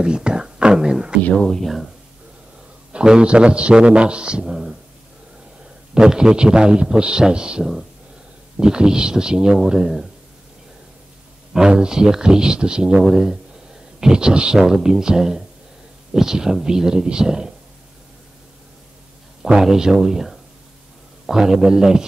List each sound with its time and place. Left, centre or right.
0.0 s whispering: centre
1.3 s speech: centre
1.6 s speech: centre
2.9 s a man's voice: centre
5.9 s speech: centre
11.5 s speech: centre
19.4 s speech: centre